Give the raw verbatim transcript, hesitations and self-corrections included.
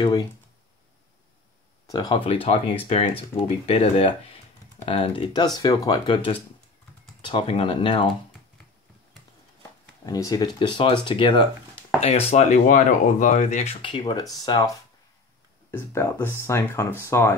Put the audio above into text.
Chewy. So hopefully typing experience will be better there. And it does feel quite good just typing on it now. And you see that the size together, they are slightly wider, although the actual keyboard itself is about the same kind of size.